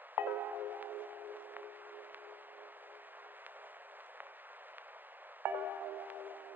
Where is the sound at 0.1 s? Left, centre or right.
Right.